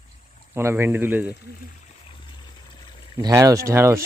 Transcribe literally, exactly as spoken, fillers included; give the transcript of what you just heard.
ওনা ভেন্ডি তুলেছে। ঢ্যাঁড়স ঢ্যাঁড়স।